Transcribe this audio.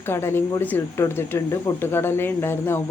കടലയും കൂടി ഇട്ട് കൊടുത്തിട്ടുണ്ട്. പൊട്ടുകടലയും ഉണ്ടായിരുന്നു.